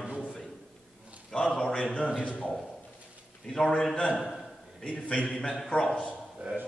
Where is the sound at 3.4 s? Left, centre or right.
Centre.